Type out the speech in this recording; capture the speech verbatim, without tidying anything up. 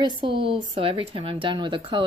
Bristles, so every time I'm done with a color,